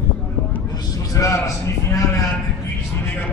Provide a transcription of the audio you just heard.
Dove si svolgerà la semifinale anche 15 di Lega.